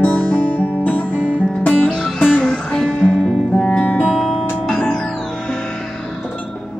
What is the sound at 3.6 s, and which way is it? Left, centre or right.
Music, centre.